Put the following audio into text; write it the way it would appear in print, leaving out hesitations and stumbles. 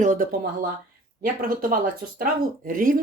Допомогла. Я приготувала цю страву рівно.